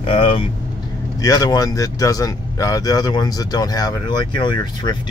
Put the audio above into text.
The other one that doesn't, the other ones that don't have it are like, you know, your Thrifty.